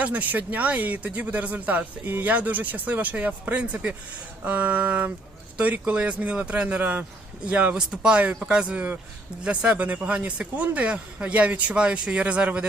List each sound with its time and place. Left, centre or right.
0.0 s speech: right
7.8 s speech: centre